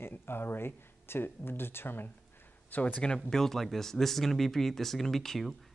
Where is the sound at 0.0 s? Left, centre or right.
Left.